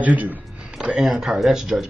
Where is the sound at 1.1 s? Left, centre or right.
Centre.